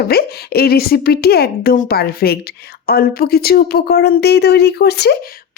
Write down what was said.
এই রেসিপিটি একদম পারফেক্ট। অল্প কিছু উপকরণ দিয়েই তৈরি করছে।